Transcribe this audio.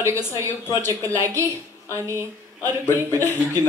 गरेको छ यो प्रोजेक्टको लागि। अनि अरू But you can.